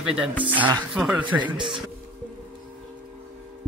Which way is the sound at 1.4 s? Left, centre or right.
Centre.